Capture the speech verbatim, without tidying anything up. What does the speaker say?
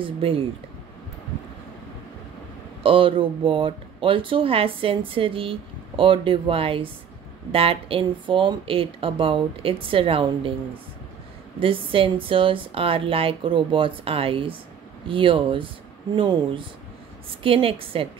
Built. A robot also has sensory or device that inform it about its surroundings. These sensors are like robot's eyes, ears, nose, skin, et cetera.